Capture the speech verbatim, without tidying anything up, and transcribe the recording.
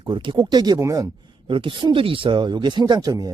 이렇게 꼭대기에 보면 이렇게 순들이 있어요. 요게 생장점이에요.